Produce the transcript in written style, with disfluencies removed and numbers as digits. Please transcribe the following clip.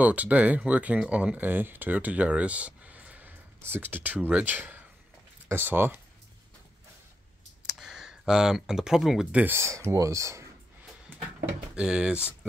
So today, working on a Toyota Yaris 62 Reg SR. And the problem with this is